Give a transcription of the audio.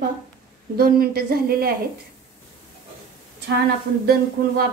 2 मिनटं झालेले आहेत. छान आपण दणकून वाफ.